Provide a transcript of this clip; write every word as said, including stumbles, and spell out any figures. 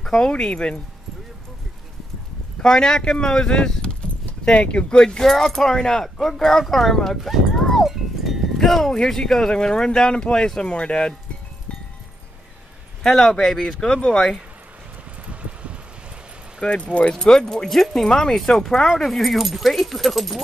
Coat even. Karnak and Moses. Thank you. Good girl, Karna. Good girl, Karma. Good girl. Go. Here she goes. I'm going to run down and play some more, Dad. Hello, babies. Good boy. Good boys. Good boy. Jimmy, Mommy's so proud of you, you brave little boy.